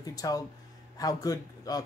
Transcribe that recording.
You can tell how good